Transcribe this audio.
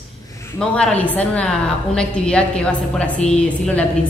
Vamos a realizar una actividad que va a ser, por así decirlo, la principal.